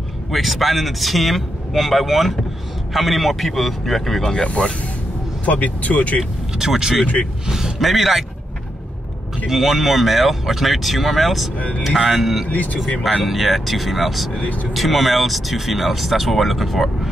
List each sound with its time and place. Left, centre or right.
0.3 s speech: centre
4.2 s speech: centre
4.5 s speech: left
5.4 s speech: left
6.5 s speech: centre
7.4 s a sound: centre
7.8 s speech: centre
9.5 s speech: centre
11.5 s speech: left
12.0 s speech: centre
12.4 s speech: left
13.2 s speech: centre